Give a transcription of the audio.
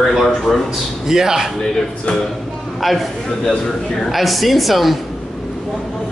Very large rodents. Yeah. Native to the desert here. I've seen some.